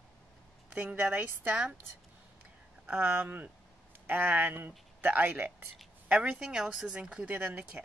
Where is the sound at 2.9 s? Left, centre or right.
Right.